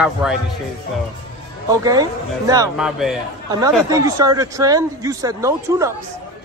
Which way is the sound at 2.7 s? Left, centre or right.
Centre.